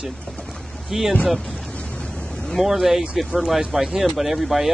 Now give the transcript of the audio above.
He ends up, more of the eggs get fertilized by him, but everybody